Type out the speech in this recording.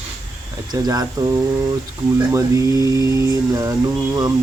अच्छा, जातो स्कूलमध्ये नानू.